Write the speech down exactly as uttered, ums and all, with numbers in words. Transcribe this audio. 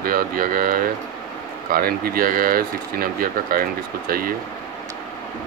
दिया, दिया गया है, करंट भी दिया गया है, सिक्सटीन एम्पियर का करंट इसको चाहिए।